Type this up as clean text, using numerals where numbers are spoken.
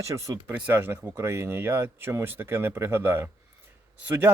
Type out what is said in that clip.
Бачив суд присяжних в Україні? Я чомусь таке не пригадаю. Суддя.